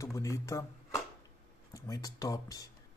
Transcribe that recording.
Bonita, muito top.